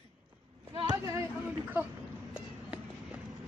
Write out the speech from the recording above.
No, okay, I'm gonna go.